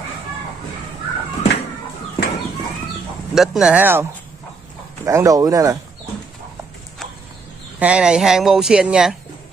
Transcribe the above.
Đít nè, thấy không? Bán đùi nè nè. Hai này hang bô sen nha.